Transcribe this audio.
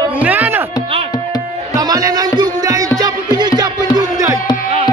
Nee na dama leen a Ndiouk Ndiaye jàpp bi ñu jàpp Ndiouk Ndiaye.